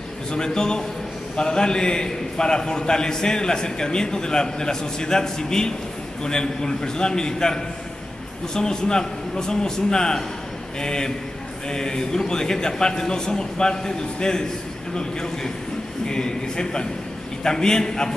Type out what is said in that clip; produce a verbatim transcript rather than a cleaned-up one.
Pero sobre todo para darle, para fortalecer el acercamiento de la, de la sociedad civil con el, con el personal militar. No somos una, no somos una eh, eh, grupo de gente aparte, no somos parte de ustedes, es lo que quiero que, que, que sepan. Y también